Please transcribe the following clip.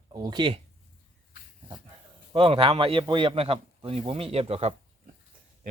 โอเค นะครับก็ต้องถามว่าเอฟบ่เอฟนะครับ ตัวนี้ผมมีเอฟหรอกครับ